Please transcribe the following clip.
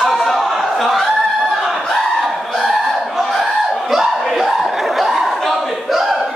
Stop it!